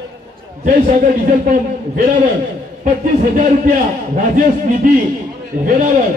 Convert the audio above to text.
જયસાગર diesel pump Veraval. 25,000 રૂપિયા રાજેશ નિધિ વેરાવળ.